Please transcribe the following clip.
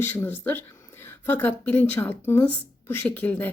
Fakat bilinçaltınız bu şekilde.